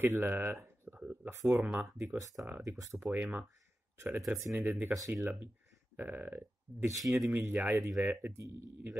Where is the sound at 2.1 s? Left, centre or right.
Right.